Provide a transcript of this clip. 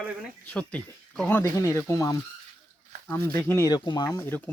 সত্যি কখনো দেখিনি এরকম আম, আম দেখিনি এরকম আম, এরকম।